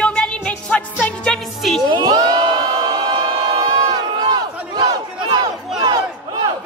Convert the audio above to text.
Eu me alimento só de sangue de MC. Tá ligado que nós.